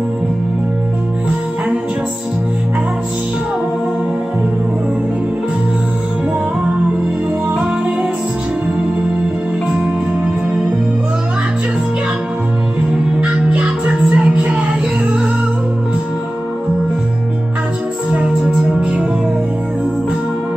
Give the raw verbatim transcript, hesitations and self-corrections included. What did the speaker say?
And just as sure, one and one is two. Oh, I just got, I got to take care of you. I just got to take care of you.